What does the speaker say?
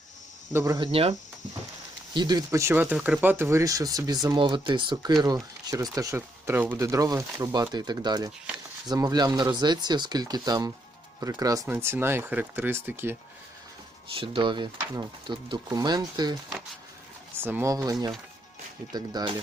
Доброго дня. Їду відпочивати в Карпати, вирішив собі замовити сокиру через те, що треба буде дрова рубати і так далі. Замовляв на Розетці, оскільки там прекрасна ціна і характеристики чудові. Ну, тут документи, замовлення і так далі.